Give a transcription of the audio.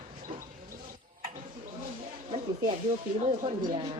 มันสิแซ่บอยู่ฝีมือคนเดียว